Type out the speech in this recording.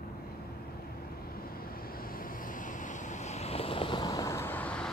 (no speech)